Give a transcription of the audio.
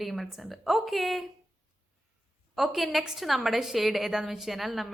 Demerits ഉണ്ട്. Okay, next നമ്മുടെ shade ഏതാണെന്ന് വെച്ച് കഴിഞ്ഞാൽ.